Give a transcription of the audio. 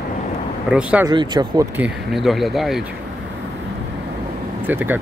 Розсаджують чахотки, не доглядають. Це така.